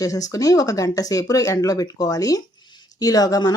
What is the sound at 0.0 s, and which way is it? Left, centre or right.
Speech, left.